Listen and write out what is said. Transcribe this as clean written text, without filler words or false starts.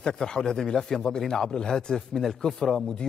أكثر حول هذا الملف ينضم إلينا عبر الهاتف من الكفرة مدير.